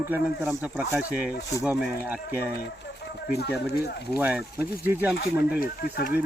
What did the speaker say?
उठल्यानंतर आमचा प्रकाश आहे, शुभम आहे, आक्या आहे, पिंट्या म्हणजे बुवा आहेत, म्हणजे जे जे आमची मंडळी आहेत ती सगळी.